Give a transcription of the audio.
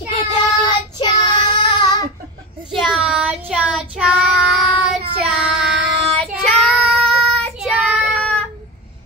Cha cha cha cha cha cha cha cha.